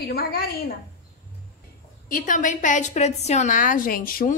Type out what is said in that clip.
Margarina. E também pede para adicionar, gente, um